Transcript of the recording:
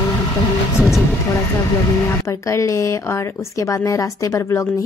यहाँ पर हम लोग सोचे कि थोड़ा सा व्लॉगिंग यहाँ पर कर ले और उसके बाद मैं रास्ते पर व्लॉग नहीं।